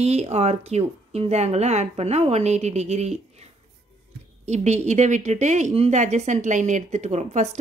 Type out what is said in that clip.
PRQ இந்த ஆங்கிளும் add பண்ணால் 180 degree. இப்படி இதை விட்டுட்டு இந்த அட்ஜசன்ட் லைன் எடுத்துட்டுக்கிறோம். ஃபஸ்ட்டு.